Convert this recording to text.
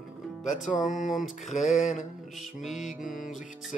Beton und Kräne schmiegen sich.